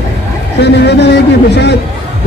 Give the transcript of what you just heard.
से निवेदन है कि प्रसाद।